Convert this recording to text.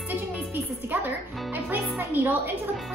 Stitching these pieces together, I placed my needle into the